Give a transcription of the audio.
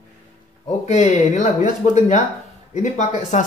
Oke, ini lagunya sepertinya ini pakai.